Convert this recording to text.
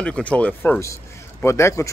Control at first, but that control.